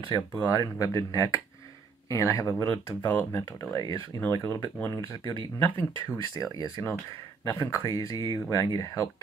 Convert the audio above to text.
Say a broad and webbed neck, and I have a little developmental delays, you know, like a little bit learning disability, nothing too serious, you know, nothing crazy where I need help.